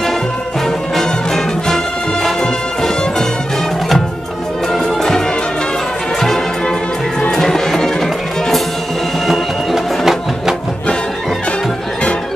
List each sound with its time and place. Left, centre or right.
0.9 s music: centre
4.7 s music: centre
7.2 s music: centre